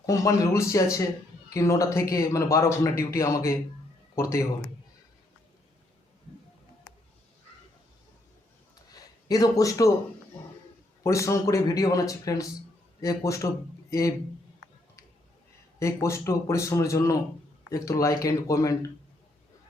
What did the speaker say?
কোম্পানির রুলসই আছে কি 9টা থেকে মানে 12 ঘন্টা ডিউটি আমাকে করতেই হবে। এই তো কষ্ট পরিশ্রম করে ভিডিও বানাচ্ছি ফ্রেন্ডস। এই কষ্ট পরিশ্রমের জন্য একটু like and comment.